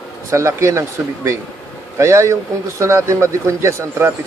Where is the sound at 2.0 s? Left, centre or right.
Right.